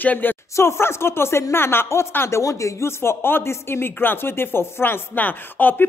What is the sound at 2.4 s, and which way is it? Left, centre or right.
Speech, left.